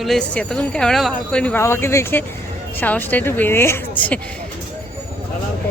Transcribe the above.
চলে এসেছি, এতক্ষণ ক্যামেরা বার করিনি, বাবাকে দেখে সাহসটা একটু বেড়ে যাচ্ছে।